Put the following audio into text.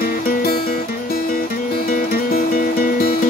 (no speech)